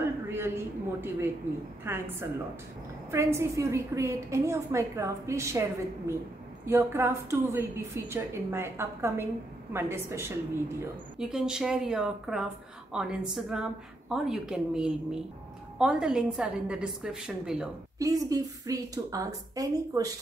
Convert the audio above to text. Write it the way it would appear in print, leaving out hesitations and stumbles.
Really motivate me. Thanks a lot. Friends, if you recreate any of my craft, please share with me. Your craft too will be featured in my upcoming Monday special video. You can share your craft on Instagram or you can mail me. All the links are in the description below. Please be free to ask any question.